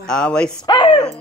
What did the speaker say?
Always.